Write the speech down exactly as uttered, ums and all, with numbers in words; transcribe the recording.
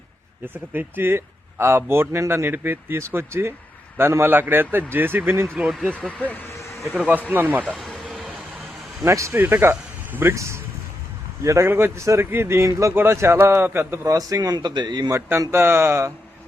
ఇసుక తెచ్చి ఆ బోట్ నిండా నిడిపి తీసుకొచ్చి దాన్ని మళ్ళీ అక్కడ వేస్తే జేసీబీ నుంచి లోడ్ చేసుకొస్తే ఇక్కడికి వస్తుంది అనమాట. నెక్స్ట్ ఇటుక, బ్రిక్స్. ఇటుకలకు వచ్చేసరికి దీంట్లో కూడా చాలా పెద్ద ప్రాసెసింగ్ ఉంటుంది. ఈ మట్టి అంతా.